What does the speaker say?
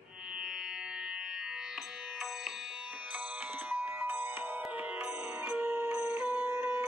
(no speech)